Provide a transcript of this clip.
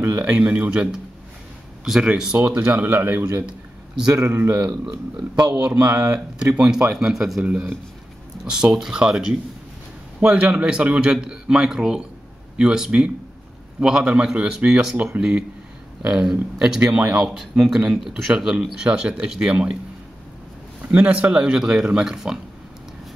الأيمن يوجد زري الصوت، الجانب الأعلى يوجد زر ال power مع 3.5 منفذ الصوت الخارجي، والجانب الأيسر يوجد micro USB، وهذا ال micro USB يصلح ل HDMI out، ممكن ان تشغل شاشة HDMI. من أسفل لا يوجد غير الميكروفون.